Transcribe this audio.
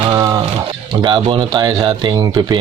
Mag-aabono tayo sa ating pipino.